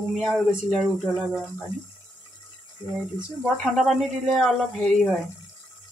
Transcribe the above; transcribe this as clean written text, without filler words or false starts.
কুহুমীয়া হৈ গৈছিলে আৰু উতলা গৰম পানী সেয়াই দিছোঁ। বৰ ঠাণ্ডা পানী দিলে অলপ হেৰি হয়।